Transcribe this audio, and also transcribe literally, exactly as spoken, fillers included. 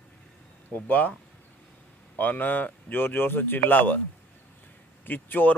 उब्बा और न जोर जोर से चिल्लावा कि चोर।